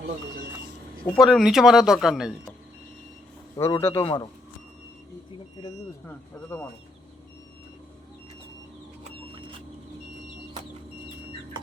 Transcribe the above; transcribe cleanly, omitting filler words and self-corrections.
উপরে নিচে মারার দরকার নেই। এবার ওটা তো মারো। হ্যাঁ, এটা তো মারো।